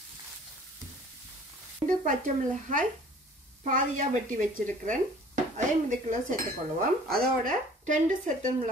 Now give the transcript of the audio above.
2 பச்சை மிளகாய் பாதியாக வெட்டி வச்சிருக்கிறேன், அதையும் இதுக்குள்ள சேர்த்துக்கொள்வோம். அதோட 2 செத்தல்.